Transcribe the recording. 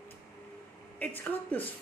It's got this